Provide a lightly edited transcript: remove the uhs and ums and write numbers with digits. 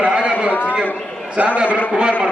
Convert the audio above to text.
Ragapuram Singam Santhapuram Kumar.